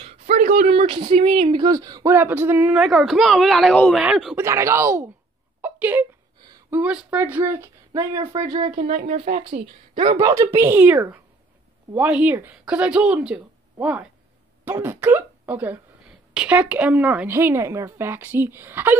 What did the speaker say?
Freddy called an emergency meeting because what happened to the new night guard? Come on, we gotta go, man. We gotta go. Okay. We where's Frederick, Nightmare Frederick, and Nightmare Faxi? They're about to be here. Why here? Because I told them to. Why? Okay. Keck M9. Hey, Nightmare Faxi. How